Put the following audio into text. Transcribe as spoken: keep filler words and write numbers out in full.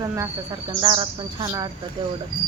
असल्यासारखं दारात पण छान वाटतं तेवढंच.